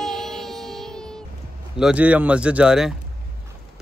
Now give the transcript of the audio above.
लो जी, हम मस्जिद जा रहे हैं।